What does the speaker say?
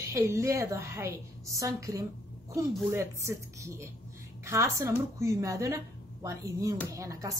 Waxay leedahay suncream kumbuleed sadkii ah, kaasna markuu yimaadona waan idiin waxeena kaas.